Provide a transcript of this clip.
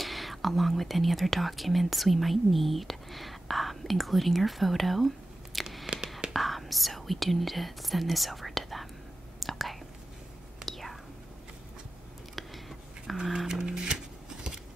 along with any other documents we might need, um, including your photo. Um, so we do need to send this over to them. Okay. Yeah. Um,